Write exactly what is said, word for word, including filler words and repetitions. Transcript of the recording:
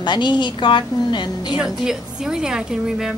Money he'd gotten and, and You know, the, the only thing I can remember.